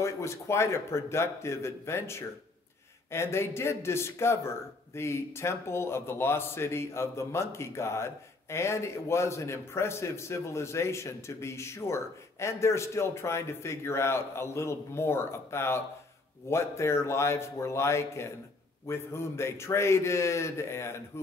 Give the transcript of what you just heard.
It was quite a productive adventure. And they did discover the temple of the lost city of the monkey god, and it was an impressive civilization to be sure. And they're still trying to figure out a little more about what their lives were like and with whom they traded and who